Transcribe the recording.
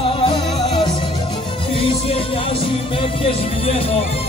Τι σε νοιάζει με ποιες βγαίνω.